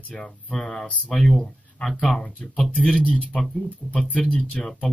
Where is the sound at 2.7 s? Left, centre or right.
Left.